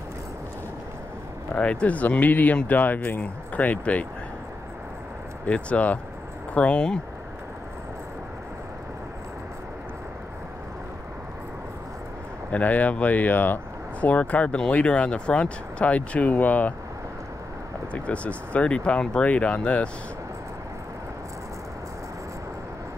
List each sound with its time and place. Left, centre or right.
1.5 s speech: centre
5.5 s speech: left
12.4 s speech: left
17.9 s speech: left